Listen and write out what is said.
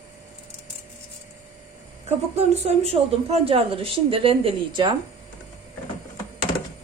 Kabuklarını soymuş olduğum pancarları şimdi rendeleyeceğim.